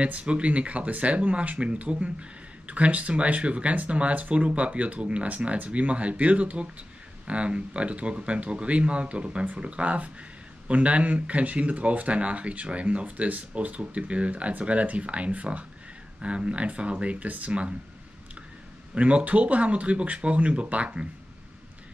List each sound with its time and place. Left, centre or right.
0.0 s speech: right
18.9 s speech: right